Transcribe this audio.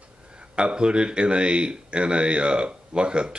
I put it in a like a